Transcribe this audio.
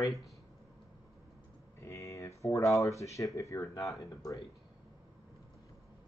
And $4 to ship if you're not in the break.